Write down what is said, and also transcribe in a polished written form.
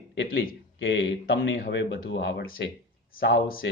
એટલી જ કે તમને હવે બધું આવડશે, સાવ.